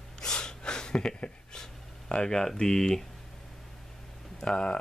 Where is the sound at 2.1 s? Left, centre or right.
Centre.